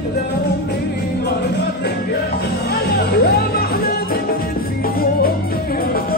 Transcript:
يا محلى.